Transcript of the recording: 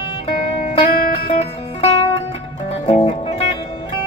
(no speech)